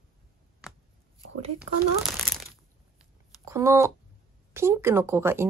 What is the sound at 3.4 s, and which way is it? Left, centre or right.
Speech, centre.